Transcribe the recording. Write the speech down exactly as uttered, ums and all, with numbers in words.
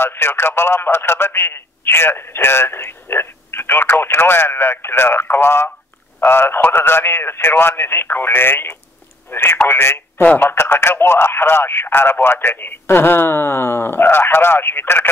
سێوکە بەڵام سەبەبی دوورکەوتنەوەیان لە قڵا خۆ دەزانی سیروان نزیک و لێی نزیک و لێی منطقەکە بۆ ئەحراش عەرەبواتەنی ئەحراش ئیتر.